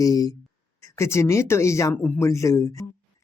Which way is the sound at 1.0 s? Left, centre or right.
Left.